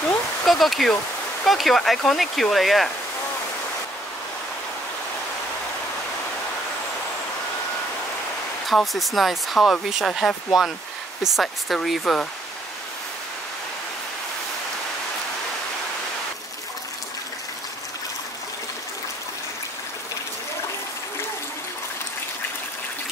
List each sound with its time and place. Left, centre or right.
0.5 s speech: centre
8.6 s speech: centre